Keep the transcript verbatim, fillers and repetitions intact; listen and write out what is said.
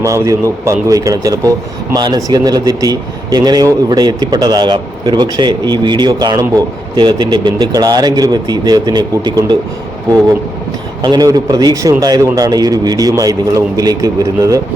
പരമാവധി ഒന്ന് പങ്കുവയ്ക്കണം. ചിലപ്പോൾ മാനസിക നില തെറ്റി എങ്ങനെയോ ഇവിടെ എത്തിപ്പെട്ടതാകാം. ഒരുപക്ഷെ ഈ വീഡിയോ കാണുമ്പോൾ ഇദ്ദേഹത്തിന്റെ ബന്ധുക്കൾ ആരെങ്കിലും എത്തി ഇദ്ദേഹത്തിനെ കൂട്ടിക്കൊണ്ട് പോകും. അങ്ങനെ ഒരു പ്രതീക്ഷ ഉണ്ടായതുകൊണ്ടാണ് ഈ ഒരു വീഡിയോയുമായി നിങ്ങളുടെ മുമ്പിലേക്ക് വരുന്നത്.